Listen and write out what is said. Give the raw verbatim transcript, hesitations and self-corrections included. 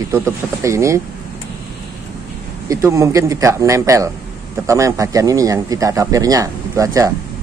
Ditutup seperti ini, itu mungkin tidak menempel, terutama yang bagian ini yang tidak ada pirnya, itu aja.